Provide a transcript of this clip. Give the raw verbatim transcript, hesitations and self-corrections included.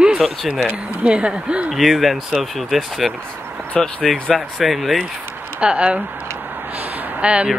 Touching it. Yeah. You then social distance. Touch the exact same leaf. Uh-oh. Um,